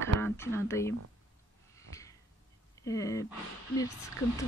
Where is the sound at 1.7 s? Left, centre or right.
Centre.